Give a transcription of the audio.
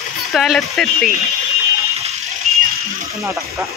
സ്ഥലത്തെത്തി, നമുക്ക് നടക്കാം.